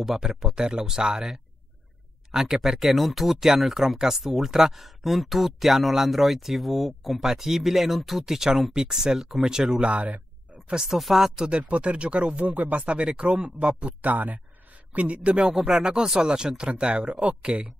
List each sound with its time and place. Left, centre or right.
0.0 s speech: centre
9.8 s speech: right
10.7 s speech: centre
11.5 s speech: right
12.8 s speech: right
14.0 s speech: right
15.6 s speech: right